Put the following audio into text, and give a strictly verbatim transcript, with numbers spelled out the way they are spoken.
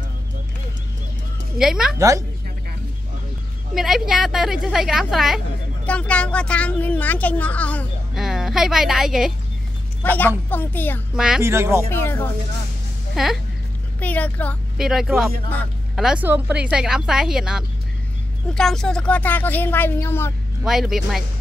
និយាយមក និយាយ មានអីផ្ញើទៅរាជសីក្តាមស្រែ? ចង់ផ្ដើមគាត់ថាមានប៉ុន្មានចេញមកអស់។ អឺហើយវាយដៃគេ? វាយដាក់ពងទា ម៉ាន ពីររយគ្រាប់ ពីររយគ្រាប់។ ហ៎ ពីររយគ្រាប់ ពីររយគ្រាប់។ ឥឡូវសួរព្រីសីក្តាមស្រែហ៊ានអត់? ខ្ញុំចង់សួរទៅគាត់ថាគាត់ហ៊ានវាយខ្ញុំអត់? វាយរបៀបម៉េច?